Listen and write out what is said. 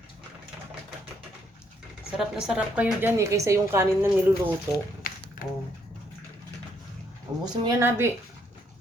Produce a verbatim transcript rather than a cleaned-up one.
Sarap na sarap kayo dyan eh, kaysa yung kanin na niluluto. Oh. Ubusin mo yan, Abi.